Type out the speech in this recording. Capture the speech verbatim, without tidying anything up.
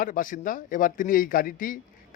বাসিন্দা। এবার তিনি এই গাড়িটি।